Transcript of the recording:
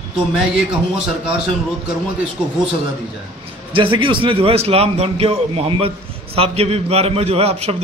तो मैं ये कहूँगा, सरकार से अनुरोध करूँगा कि इसको वो सज़ा दी जाए। जैसे कि उसने जो है इस्लाम धर्म के मोहम्मद साहब के भी बारे में जो है अपशब्द।